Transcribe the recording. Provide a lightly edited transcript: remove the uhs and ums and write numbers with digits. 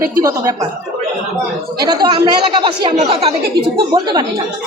ব্যক্তিগত ব্যাপার, এটা তো আমরা এলাকাবাসী, আমরা তো তাদেরকে কিছু খুব বলতে পারি না।